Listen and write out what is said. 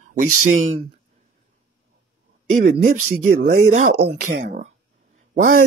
We seen even Nipsey get laid out on camera. Why